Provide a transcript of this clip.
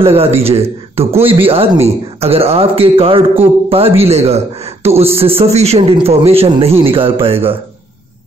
लगा दीजिए तो कोई भी आदमी अगर आपके कार्ड को पा भी लेगा तो उससे सफिशिएंट इंफॉर्मेशन नहीं निकाल पाएगा।